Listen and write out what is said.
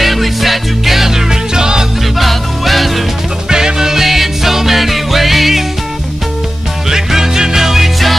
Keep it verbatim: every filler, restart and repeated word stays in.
Family sat together and talked about the weather. A family in so many ways. They grew to know each other.